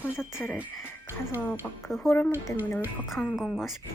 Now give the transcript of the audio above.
콘서트를 가서 막 그 호르몬 때문에 울컥하는 건가 싶기도.